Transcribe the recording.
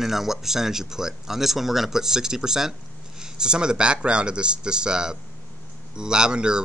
On what percentage you put. On this one, we're going to put 60%. So some of the background of this lavender.